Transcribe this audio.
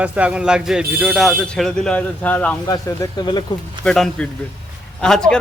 আস্তে আগুন লাগছে। এই ভিডিওটা হয়তো ছেড়ে দিলে হয়তো যার আম গাছ সে দেখতে পেলে খুব পেটান পিটবে আজকের।